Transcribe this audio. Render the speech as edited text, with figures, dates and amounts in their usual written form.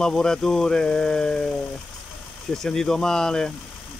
Lavoratore si è sentito male.